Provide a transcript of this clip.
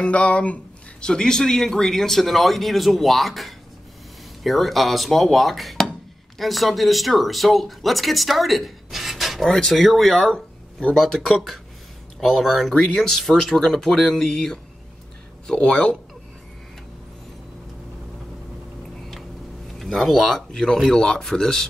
And so these are the ingredients, and then all you need is a wok. Here, a small wok, and something to stir. So let's get started. All right, so here we are. We're about to cook all of our ingredients. First, we're going to put in the oil. Not a lot. You don't need a lot for this.